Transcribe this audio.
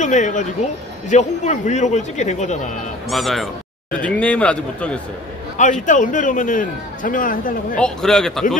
좀 해 해가지고 이제 홍보용 브이로그를 찍게 된 거잖아. 맞아요. 닉네임을 아직 못 정했어요. 아, 이따 은별이 오면은 장명 하나 해달라고 해. 어, 그래야겠다.